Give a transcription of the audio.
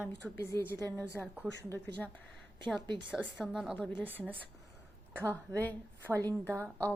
YouTube izleyicilerine özel kurşun dökeceğim. Fiyat bilgisi asistanından alabilirsiniz. Kahve Falinda.